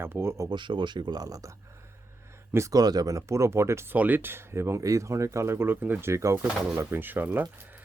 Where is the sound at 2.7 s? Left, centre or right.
Right.